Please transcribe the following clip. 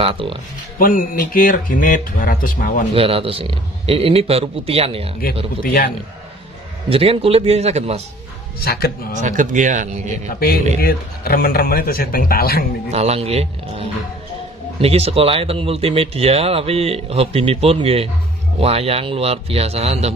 Ratu. Pun niki regine 200 mawon. 200 ini. Ini baru putihan ya? Nggih, baru putihan. Jadi kan kulit nggih saged, Mas? Saged mawon. Saged nggih nggih. Tapi niki remen-remen itu teng talang niki. Talang nggih. Oh. Niki sekolahnya teng multimedia, tapi hobinipun nggih wayang luar biasa.